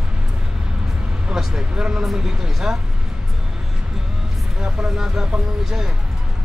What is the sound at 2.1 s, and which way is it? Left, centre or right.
Speech, centre.